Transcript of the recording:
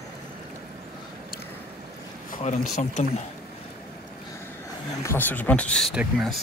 Caught on something. And plus there's a bunch of stick mess.